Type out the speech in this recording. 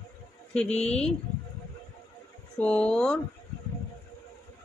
3, 4।